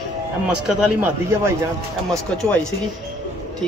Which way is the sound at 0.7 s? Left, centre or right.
Centre.